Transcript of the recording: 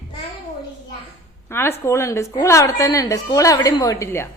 നാളെ സ്കൂളുണ്ട്. സ്കൂൾ അവിടെ തന്നെ ഉണ്ട്. സ്കൂൾ എവിടെയും പോയിട്ടില്ല.